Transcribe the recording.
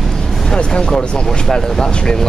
Oh, this camcorder's not much better, that's really.